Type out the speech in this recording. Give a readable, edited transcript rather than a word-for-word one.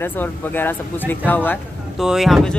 और वगैरह सब कुछ लिखा हुआ है। तो यहाँ पे जो